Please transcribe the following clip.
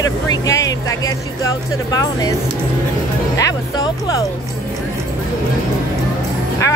The free games, I guess you go to the bonus. That was so close. All